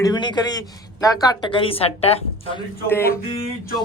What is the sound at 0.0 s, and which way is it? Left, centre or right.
Speech, centre.